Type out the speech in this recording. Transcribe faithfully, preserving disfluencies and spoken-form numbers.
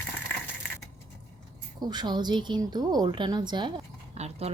খুব সহজেই কিন্তু উল্টানো যায়। আর তলা।